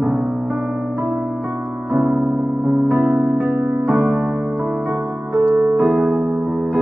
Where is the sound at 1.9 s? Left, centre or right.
Right.